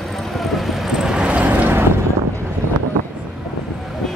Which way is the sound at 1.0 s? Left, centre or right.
Centre.